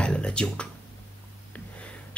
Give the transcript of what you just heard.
来了救主。